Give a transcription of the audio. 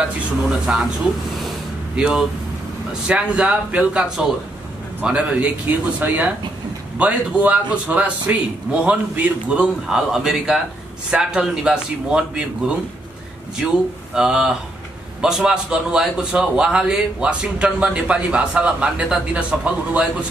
चाहिँ सुनाउन चाहन्छु। यो स्याङ्जा पेल्का चौर भनेर लेखिएको छ यहाँ। वैद बुवाको छोरा श्री मोहनवीर गुरुङ, हाल अमेरिका स्याटल निवासी मोहनवीर गुरुङ ज्यू बसोबास गर्नुभएको छ। उहाँले वासिङटनमा नेपाली भाषालाई मान्यता दिन सफल हुनुभएको छ।